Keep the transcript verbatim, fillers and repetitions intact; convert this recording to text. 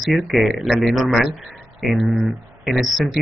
Decir que la ley normal en, en ese sentido.